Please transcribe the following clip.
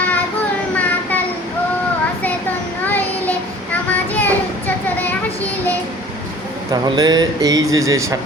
পাগল, মাতাল ও অচেতন হইলে, নামাজের উচ্চস্বরে হাসিলে। তাহলে এই যে যে 7টা।